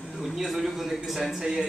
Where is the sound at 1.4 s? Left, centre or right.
Centre.